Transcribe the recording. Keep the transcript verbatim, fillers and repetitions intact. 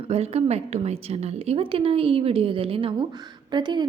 Welcome back to my channel. ಇವತ್ತಿನ ಈ ವಿಡಿಯೋದಲ್ಲಿ ನಾವು ಪ್ರತಿದಿನ.